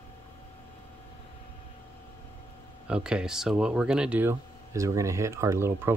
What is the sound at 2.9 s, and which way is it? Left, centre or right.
Speech, centre.